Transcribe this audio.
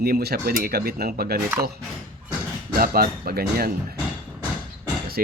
Hindi mo siya pwedeng ikabit ng pagganito. Dapat pag ganyan. Kasi